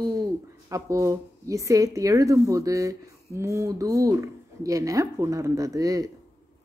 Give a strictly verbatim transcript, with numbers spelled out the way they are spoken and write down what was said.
அப்போது சேர்த்து எழுதும்போது மூதூர் என புணர்ந்தது.